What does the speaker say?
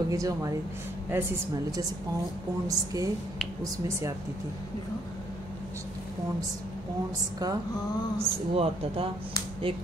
जो हमारी ऐसी स्मेल जैसे पॉन्ड्स के उसमें से आती थी। पॉन्ड्स का हाँ। वो आता था एक।